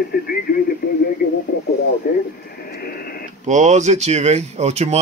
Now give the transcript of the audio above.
Esse vídeo aí depois aí que eu vou procurar, ok? Positivo, hein? Eu te mando.